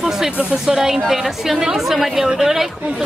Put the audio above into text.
Soy profesora de integración del Liceo María Aurora y junto